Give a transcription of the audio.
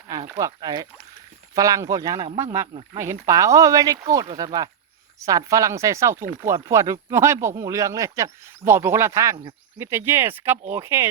พวกไอ้ฝรั่งพวกหยังน่ะมักๆ นะ มาเห็นปลา โอ้ very good ว่าซั่นว่า สาดฝรั่งใส่เซาทุ่งพวดพวด โอ้ย บ่ฮู้เรื่องเลย จักบอกไปคนละทาง มีแต่ yes กับโอเค